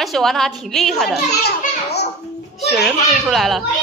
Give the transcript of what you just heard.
雪玩的还挺厉害的，雪人都堆出来了。